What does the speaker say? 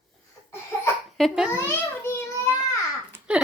เฮ้ยพอดีเลยอ่ะ